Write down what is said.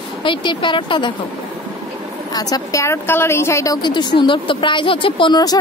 এই প্যারটটা দেখো। আচ্ছা, প্যারট কালার এই শাড়িটাও কিন্তু সুন্দর। তো প্রাইস হচ্ছে 1500।